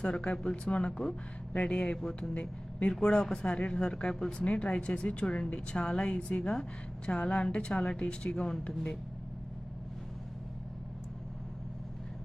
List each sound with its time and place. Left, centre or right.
0.0 s speech: left